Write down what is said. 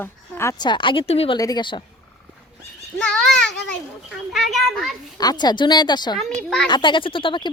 আচ্ছা, আগে তুমি বলো, এদিকে আসো। আচ্ছা জুনায়েদ আসো। আতা গাছে তোতা পাখি।